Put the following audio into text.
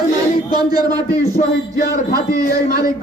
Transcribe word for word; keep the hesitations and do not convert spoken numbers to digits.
মানিকগঞ্জের মাটি শহীদ জিয়ার ঘাঁটি, এই মানিক।